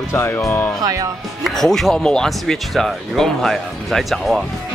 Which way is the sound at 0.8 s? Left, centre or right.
Right.